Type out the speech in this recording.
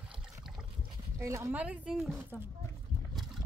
ایلا مرزین.